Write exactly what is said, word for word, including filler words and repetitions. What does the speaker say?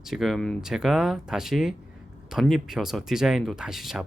지금 제가 다시 덧입혀서 디자인도 다시 잡.